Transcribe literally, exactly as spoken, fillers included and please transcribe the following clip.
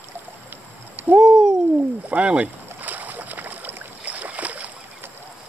Woo! Finally.